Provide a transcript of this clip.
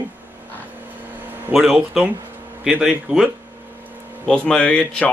Alle Achtung, geht recht gut. Was man jetzt schaut.